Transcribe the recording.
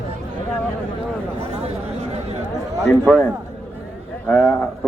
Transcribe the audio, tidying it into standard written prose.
3 point.